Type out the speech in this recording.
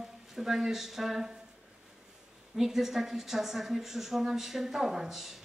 Chyba jeszcze nigdy w takich czasach nie przyszło nam świętować.